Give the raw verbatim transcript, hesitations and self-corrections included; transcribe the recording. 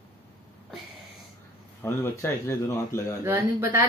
हमने बच्चा इसलिए दोनों हाथ लगा लिया। रोनित बता।